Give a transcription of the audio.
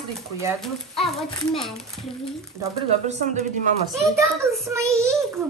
Sliku jednu. Evo ti meni prvi. Dobro, dobro, samo da vidim mama sliku. Ej, dobili smo i iglu.